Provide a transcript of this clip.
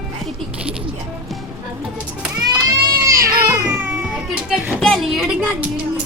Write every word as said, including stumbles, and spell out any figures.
കിട്ടി. Leading leading.